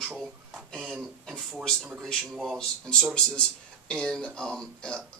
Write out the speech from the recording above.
Control and enforce immigration laws and services in